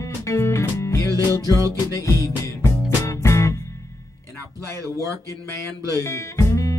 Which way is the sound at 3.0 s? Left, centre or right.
Left.